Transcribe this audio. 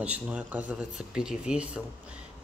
Ночной, оказывается, перевесил.